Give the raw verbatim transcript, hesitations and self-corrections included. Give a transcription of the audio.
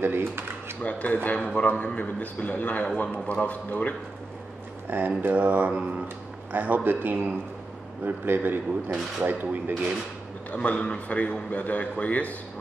The league. بعتقد هاي مباراة مهمة بالنسبة لنا، هي أول مباراة في الدوري. And um, I hope the team will play very good and try to win the game. بتأمل إنه الفريق يقوم بأداء كويس.